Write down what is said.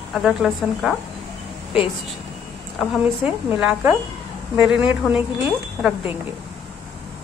अदरक लहसुन का पेस्ट। अब हम इसे मिलाकर मैरिनेट होने के लिए रख देंगे।